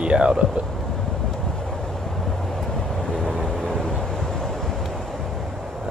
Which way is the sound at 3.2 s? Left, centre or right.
Centre.